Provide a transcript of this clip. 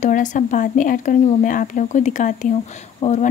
थोड़ा सा बाद में ऐड करूँगी, वो मैं आप लोगों को दिखाती हूँ। और।